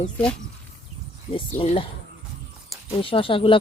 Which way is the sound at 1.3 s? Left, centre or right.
Left.